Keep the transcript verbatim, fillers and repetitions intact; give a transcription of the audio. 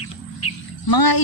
Mga